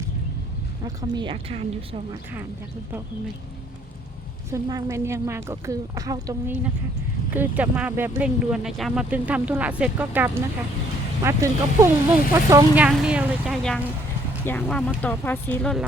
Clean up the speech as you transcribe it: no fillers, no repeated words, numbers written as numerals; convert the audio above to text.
แล้วเขามีอาคารอยู่สองอาคารจ้ะคุณพ่อคุณแม่ ส่วนมากแม่เนียงมาก็คือเข้าตรงนี้นะคะ คือจะมาแบบเร่งด่วนนะจ๊ะมาถึงทำธุระเสร็จก็กลับนะคะ มาถึงก็พุ่งมุ่งประสงค์อย่างเดียวเลยจ้ะอย่างว่ามาต่อภาษีรถ